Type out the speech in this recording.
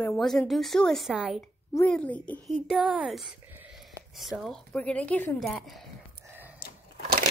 Wasn't do suicide. Really, he does. So we're gonna give him that.